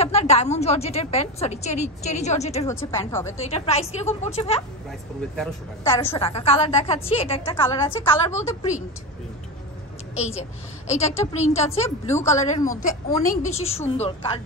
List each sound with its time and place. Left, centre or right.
0.0 s a woman's voice: centre
2.6 s a woman's voice: centre
3.3 s a woman's voice: centre
5.3 s a woman's voice: centre
5.9 s a woman's voice: centre
10.1 s a woman's voice: left
12.1 s a woman's voice: centre
12.8 s a woman's voice: left